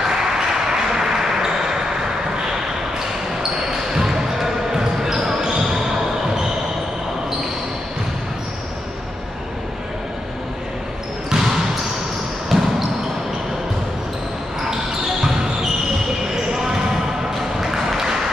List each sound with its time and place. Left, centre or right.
0.4 s ping: centre
3.9 s basketball bounce: centre
11.2 s basketball bounce: centre
16.5 s basketball bounce: centre
17.6 s a sound: centre